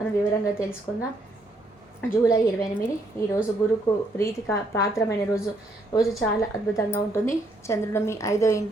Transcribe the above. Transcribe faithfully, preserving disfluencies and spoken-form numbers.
మనం వివరంగా తెలుసుకుందాం. జూలై ఇరవై ఎనిమిది ఈరోజు గురుకు ప్రీతి పాత్రమైన రోజు. రోజు చాలా అద్భుతంగా ఉంటుంది. చంద్రుడు మీ ఐదో.